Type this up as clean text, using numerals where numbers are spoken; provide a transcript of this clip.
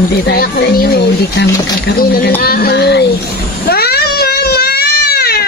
Hindi dahil sa inyo, hindi kami kakaroon ng ganitong bahay. Mama!